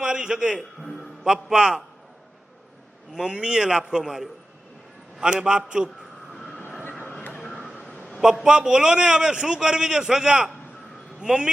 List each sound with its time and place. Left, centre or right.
0.0 s a man's voice: centre
0.8 s a sound: centre
1.2 s a man's voice: centre
3.1 s a man's voice: centre
6.3 s train: centre
7.3 s a sound: left
8.4 s a man's voice: centre